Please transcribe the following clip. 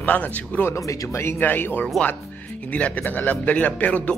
Siguro, no, medyo maingay or what, hindi natin ang alam dahil lang. Pero doon